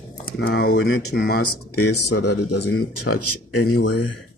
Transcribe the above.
Now we need to mask this so that it doesn't touch anywhere.